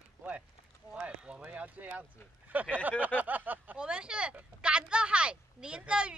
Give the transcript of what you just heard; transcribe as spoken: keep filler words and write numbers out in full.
喂喂，我们要这样子。我们是赶着海，淋着雨。